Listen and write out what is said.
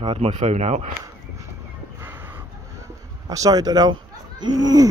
I had my phone out. Oh, sorry, I don't know.